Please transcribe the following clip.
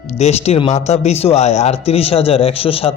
দেশটির মাথাপিছু আয় 38,107।